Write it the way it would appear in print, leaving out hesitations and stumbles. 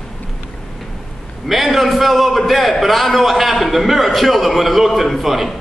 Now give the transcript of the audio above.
Man done fell over dead, but I know what happened. The mirror killed him when it looked at him funny.